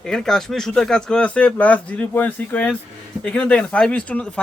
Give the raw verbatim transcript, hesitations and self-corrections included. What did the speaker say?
এখানে কাশ্মীর সুতার কাজ করা আছে, plus zero point sequence. এখানে দেখেন ফাইভ স্টোন।